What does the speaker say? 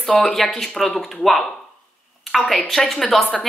To jakiś produkt wow. Ok, przejdźmy do ostatniego.